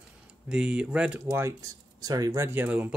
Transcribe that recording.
The red, yellow and